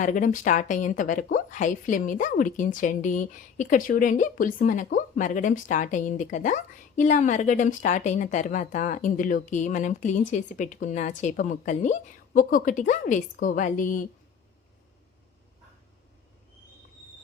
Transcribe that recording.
మరగడం start అయ్యేంత వరకు high flame మీద ఉడికించండి. ఇక్కడ చూడండి, పులుసు మనకు మరగడం స్టార్ట్ అయ్యింది కదా. ఇలా మరగడం స్టార్ట్ అయిన తర్వాత ఇందులోకి మనం క్లీన్ చేసి పెట్టుకున్న చేప ముక్కల్ని ఒక్కొక్కటిగా వేసుకోవాలి.